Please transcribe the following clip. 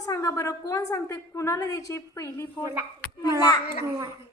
सांगा बरं, कोण सांगते कुणाला द्यायची पहिली फोड? मला.